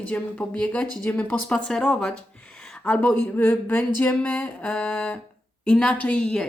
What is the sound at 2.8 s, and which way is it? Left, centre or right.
Speech, left.